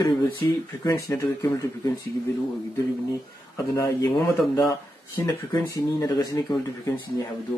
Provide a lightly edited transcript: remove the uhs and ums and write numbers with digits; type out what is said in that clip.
ꯁꯤ ꯐ꯭ꯔꯤꯀ꯭ꯋꯦꯟꯁꯤ ꯅꯠꯇ꯭ꯔꯒ ꯀ꯭ꯌꯨꯃꯨꯂꯦꯇꯤꯚ ꯐ꯭ꯔꯤꯀ꯭ꯋꯦꯟꯁꯤꯒꯤ ꯚꯦꯂꯨ ꯑꯣꯏꯒꯗꯣꯔꯤꯕꯅꯤ। ꯑꯗꯨꯅ ꯌꯦꯡꯕ ꯃꯇꯝꯗ ꯁꯤꯅ ꯐ꯭ꯔꯤꯀ꯭ꯋꯦꯟꯁꯤꯅꯤ ꯅꯠꯇ꯭ꯔꯒ ꯁꯤꯅ ꯀ꯭ꯌꯨꯃꯨꯂꯦꯇꯤꯚ ꯐ꯭ꯔꯤꯀ꯭ꯋꯦꯟꯁꯤꯅꯤ ꯍꯥꯏꯕꯗꯨ।